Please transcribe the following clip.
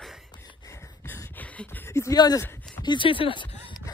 He's behind us. He's chasing us.